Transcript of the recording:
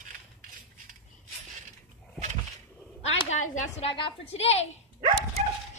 Alright guys, that's what I got for today.